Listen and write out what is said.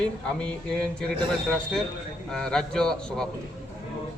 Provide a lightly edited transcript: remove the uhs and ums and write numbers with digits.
আমি AN charitable ট্রাস্টের রাজ্য সভাপতি।